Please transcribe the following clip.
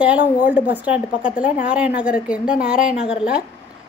Salem old bus stand பக்கத்தில் நாராயண நகருக்கு. இந்த நாராயண நகரில்.